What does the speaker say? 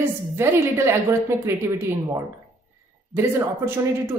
There is very little algorithmic creativity involved. There is an opportunity to